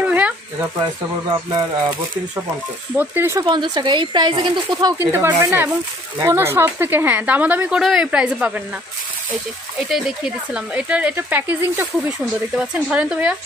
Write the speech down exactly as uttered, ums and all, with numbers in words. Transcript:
ভাইয়া? এটা প্রাইসটা পড়বে আপনার বত্রিশশো পঞ্চাশ। বত্রিশশো পঞ্চাশ টাকা। এই প্রাইসে কিন্তু কোথাও কিনতে পারবেন না এবং কোনো শপ থেকে, হ্যাঁ, দামাদামি করেও এই প্রাইসে পাবেন না। এই যে এটাই দেখিয়ে দিচ্ছিলাম। এটার এটা প্যাকেজিংটা খুবই সুন্দর দেখতে পাচ্ছেন। ধরেন তো ভাইয়া।